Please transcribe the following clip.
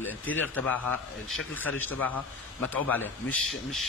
Interior تبعها، الشكل الخارجي تبعها متعوب عليه، مش.